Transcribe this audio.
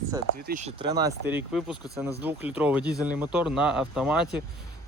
Це 2013 рік випуску, це у нас 2-літровий дизельний мотор на автоматі.